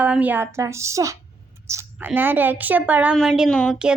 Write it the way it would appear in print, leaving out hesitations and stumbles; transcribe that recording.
യാത്ര. ശ്ശേ, ഞാൻ രക്ഷപ്പെടാൻ വേണ്ടി നോക്കിയത്.